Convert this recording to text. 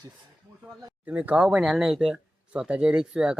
तुम्ही कवा पण याल ना इथं स्वतःचे रिक्स.